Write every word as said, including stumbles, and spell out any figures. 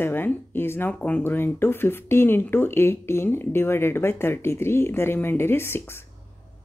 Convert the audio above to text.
Seven is now congruent to fifteen into eighteen divided by thirty three. The remainder is six.